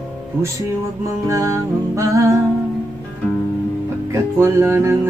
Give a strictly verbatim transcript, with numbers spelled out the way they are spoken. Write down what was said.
Puso'y huwag mangangamba, pagkat wala nang